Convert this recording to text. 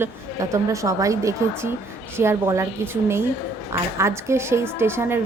তা তোমরা সবাই দেখেছি, সে আর বলার কিছু নেই। আর আজকে সেই স্টেশনের।